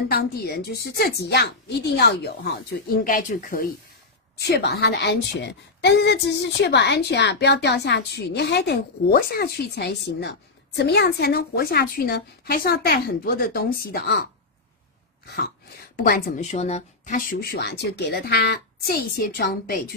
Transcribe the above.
当地人就是这几样一定要有哈，就应该就可以确保他的安全。但是这只是确保安全啊，不要掉下去，你还得活下去才行呢。怎么样才能活下去呢？还是要带很多的东西的啊。好，不管怎么说呢，他叔叔啊就给了他这些装备，就。